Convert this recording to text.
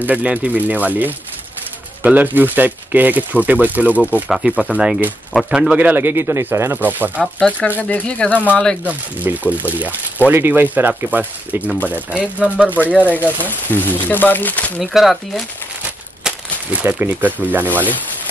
Standard length ही मिलने वाली है। कलर्स भी उस टाइप के हैं कि छोटे बच्चे लोगों को काफ़ी पसंद आएंगे। और ठंड वगैरह लगेगी तो नहीं सर, है ना प्रॉपर? आप टच करके देखिए कैसा माल है एकदम। बिल्कुल बढ़िया। Quality wise sir आपके पास एक नंबर रहता है। एक नंबर बढ़िया रहेगा सर। उसके बाद ही निकर आती है। इस टाइप के निकर्स मिल जाने वाले।